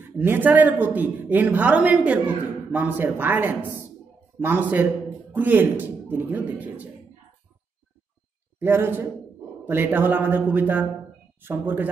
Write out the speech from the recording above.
নেচারের প্রতি, এনভায়রনমেন্টের প্রতি মানুষের ভায়োলেন্স, মানুষের ক্রুয়েলটি তিনি কিন্তু দেখিয়েছেন। ক্লিয়ার হয়েছে? তাহলে এটা হলো আমাদের কবিতার সম্পর্কে।